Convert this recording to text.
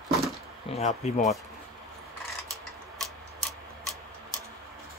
นี่ครับรีโมท